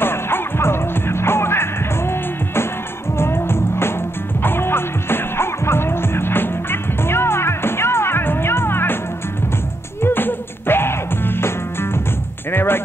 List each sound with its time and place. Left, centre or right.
0.0 s music: left
10.0 s music: left